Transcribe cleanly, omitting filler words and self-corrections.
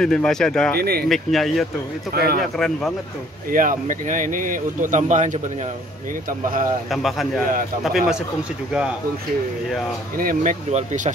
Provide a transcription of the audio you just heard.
Ini masih ada mic-nya, iya tuh. Itu kayaknya keren banget tuh. Iya, mic-nya ini untuk tambahan sebenarnya. Ini tambahan. Tambahan ya. Iya, tambahan. Tapi masih fungsi juga. Fungsi. Iya. Ini mic jual pisah.